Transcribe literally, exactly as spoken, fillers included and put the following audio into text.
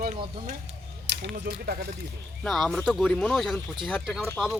মাধ্যমে অন্যজনকে টাকাটা দিয়ে দেবো। না, আমরা তো গরিব মানুষ, এখন পঁচিশ হাজার টাকা আমরা পাবো।